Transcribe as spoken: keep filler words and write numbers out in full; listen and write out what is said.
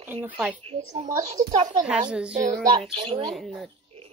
And the five What's the top of has a zero next to it, and the.